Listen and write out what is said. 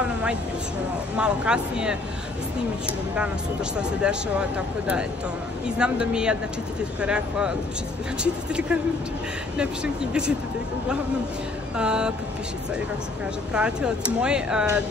Ajde, bit ću malo kasnije, snimit ću vam danas, sutra šta se dešava, tako da, eto. I znam da mi je jedna čitateljka rekla, čitateljka, znači, ne pišem knjige, čitateljka, uglavnom, potpišica, ili kako se kaže, pratilac moj,